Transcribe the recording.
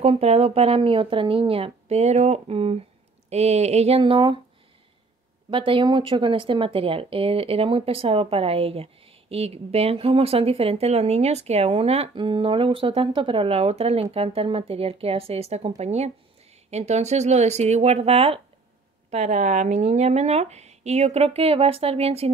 Comprado para mi otra niña, pero ella no batalló mucho con este material. Era muy pesado para ella. Y vean cómo son diferentes los niños, que a una no le gustó tanto, pero a la otra le encanta el material que hace esta compañía. Entonces lo decidí guardar para mi niña menor y yo creo que va a estar bien si